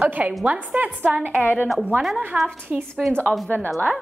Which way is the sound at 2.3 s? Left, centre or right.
Right.